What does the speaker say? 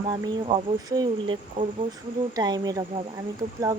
আমি অবশ্যই উল্লেখ করব, শুধু টাইমের অভাব। আমি তো ব্লগ।